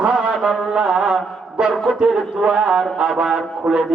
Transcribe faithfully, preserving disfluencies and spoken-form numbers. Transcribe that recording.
সুবহানাল্লাহ, বরকতের দুয়ার আবার খুলে।